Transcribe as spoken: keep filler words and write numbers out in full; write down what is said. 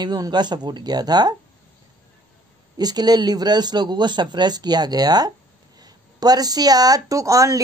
भी उनका सपोर्ट किया था। इसके लिए लिबरल्स लोगों को सप्रेस किया गया। Persia took on.